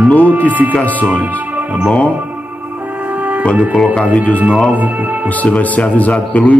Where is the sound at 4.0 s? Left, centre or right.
Left.